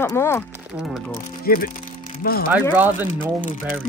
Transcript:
Want more? Oh my god. Yeah, but Mum. I'd rather normal berries.